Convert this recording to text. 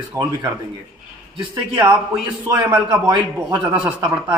Discount भी कर देंगे, जिससे कि आपको ये 100 ml का बॉयल बहुत ज़्यादा सस्ता पड़ता है।